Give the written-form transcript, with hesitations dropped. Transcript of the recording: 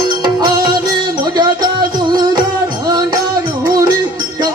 ಆನೆ ಮೊಗದ ಸುಂದರಾಂಗ ಗೌರಿ.